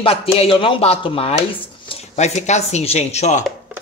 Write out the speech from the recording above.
Bater, aí eu não bato mais. Vai ficar assim, gente, ó.